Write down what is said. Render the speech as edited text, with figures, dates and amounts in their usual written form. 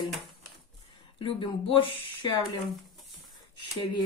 Любим борщ с щавлем. Щавель.